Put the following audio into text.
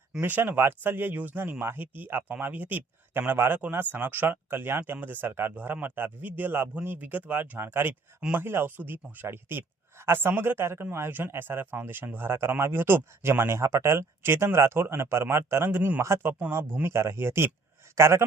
Mission વાત્સલ્ય યોજનાની માહિતી આપવામાં આવી હતી. તેમણે બાળકોના સંરક્ષણ, કલ્યાણ તેમજ સરકાર દ્વારા મળતા વિવિધ લાભોની વિગતવાર જાણકારી મહિલાઓ સુધી પહોંચાડી હતી. આ સમગ્ર કાર્યક્રમનું આયોજન એસઆરએફ ફાઉન્ડેશન દ્વારા કરવામાં આવ્યું હતું, જેમાં નેહા પટેલ, ચેતન રાઠોડ અને પરમાર તરંગની મહત્વપૂર્ણ ભૂમિકા રહી હતી. કાર્યક્રમ.